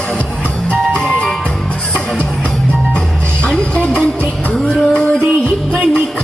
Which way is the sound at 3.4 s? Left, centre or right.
Left.